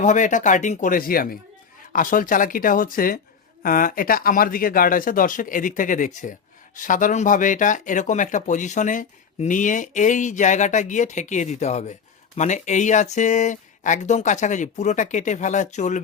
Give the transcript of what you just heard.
ভাবে এটা কাটিং করেছি আমি। আসল চালাকিটা হচ্ছে এটা আমার দিকে গার্ড আছে, দর্শক এদিক থেকে দেখছে। সাধারণভাবে এটা এরকম একটা পজিশনে নিয়ে এই জায়গাটা গিয়ে ঠেকিয়ে দিতে হবে। মানে এই আছে একদম কাছাকাছি, পুরোটা কেটে ফেলা চলবে।